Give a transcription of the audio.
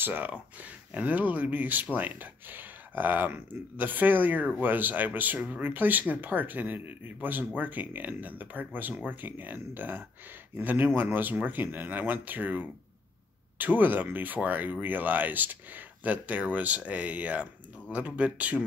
So, and it'll be explained. The failure was I was replacing a part and it wasn't working, and the part wasn't working, and the new one wasn't working, and I went through two of them before I realized that there was a little bit too